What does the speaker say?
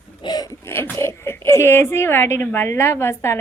చేసి వాటిని మళ్ళా బస్తాల.